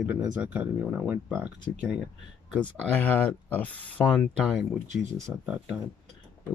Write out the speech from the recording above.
Ebenezer Academy when I went back to Kenya, because I had a fun time with Jesus at that time. It